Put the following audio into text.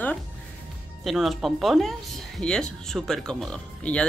Tiene unos pompones y es súper cómodo. Y ya